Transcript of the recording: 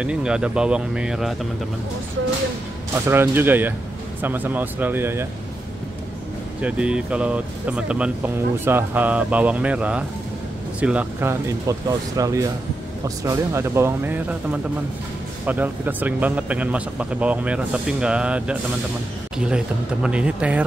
Ini nggak ada bawang merah, teman-teman. Australian juga ya, sama-sama Australia ya. Jadi kalau teman-teman pengusaha bawang merah, silakan import ke Australia. Australia nggak ada bawang merah, teman-teman. Padahal kita sering banget pengen masak pakai bawang merah, tapi nggak ada, teman-teman. Gila ya teman-teman, ini.